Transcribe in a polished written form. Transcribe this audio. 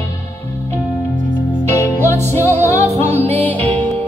What you want from me?